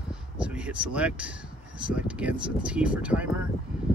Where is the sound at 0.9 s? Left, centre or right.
Centre.